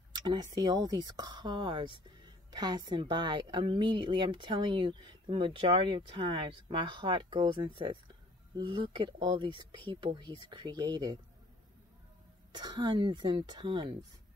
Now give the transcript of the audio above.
And I see all these cars passing by. Immediately, I'm telling you, the majority of times, my heart goes and says, look at all these people he's created. Tons and tons.